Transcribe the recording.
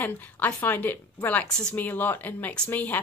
And I find it relaxes me a lot and makes me happy.